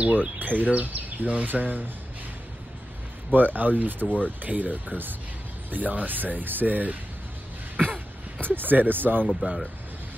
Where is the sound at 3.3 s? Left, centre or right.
Right.